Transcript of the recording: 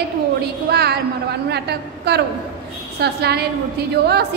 થોડીક વાર મરવાનું નાટક કરો. સસલાને દૂરથી જોવો.